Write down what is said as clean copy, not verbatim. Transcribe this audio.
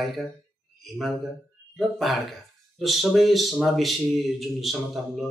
हिमालका र पहाडका र सबै समावेशी जुन समतामूलक।